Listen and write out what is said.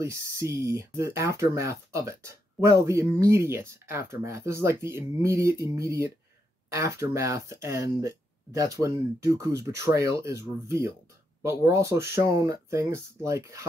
See the aftermath of it. Well, the immediate aftermath. This is like the immediate, immediate aftermath, and that's when Dooku's betrayal is revealed. But we're also shown things like